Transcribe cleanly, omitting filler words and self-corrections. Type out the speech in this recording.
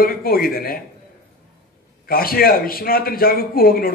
ಹೋಗಿದ್ದೇನೆ, ಕಾಶಿಯ ವಿಶ್ವನಾಥನ ಜಾಗಕ್ಕೂ ಹೋಗಿ.